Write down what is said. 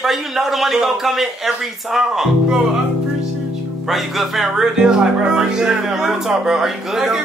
Bro, you know the money gonna come in every time. Bro, I appreciate you. Bro, you good, fam? Real deal? Like, bro, bring it in, fam. Real talk, bro. Are you good, though?